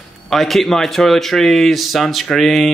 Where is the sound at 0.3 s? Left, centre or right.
Centre.